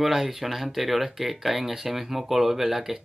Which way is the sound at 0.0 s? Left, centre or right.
Centre.